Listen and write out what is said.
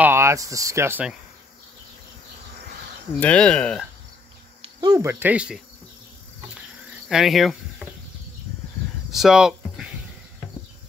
Oh, that's disgusting. Ugh. Ooh, but tasty. Anywho, so.